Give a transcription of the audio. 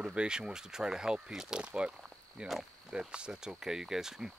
Motivation was to try to help people, but you know, that's okay. You guys can